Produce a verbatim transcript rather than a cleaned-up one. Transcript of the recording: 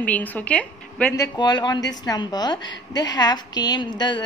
Beings. Okay, when they call on this number, they have came the.